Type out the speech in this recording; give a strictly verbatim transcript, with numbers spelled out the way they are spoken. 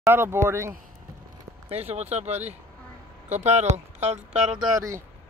Paddle boarding. Mason, what's up, buddy? Go paddle. Paddle, paddle daddy.